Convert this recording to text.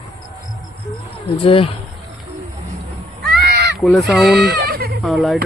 এই যে কোলে সাউন্ড লাইট।